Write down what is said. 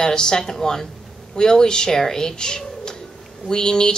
Got a second one. We always share, H. We need